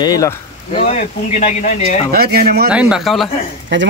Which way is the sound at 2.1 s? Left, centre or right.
Right.